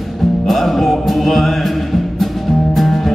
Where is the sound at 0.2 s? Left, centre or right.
Centre.